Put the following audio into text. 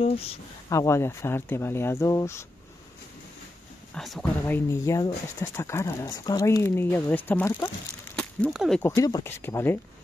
Agua de azahar te vale a 2. Azúcar vainillado. Esta está cara, el azúcar vainillado de esta marca. Nunca lo he cogido porque es que vale.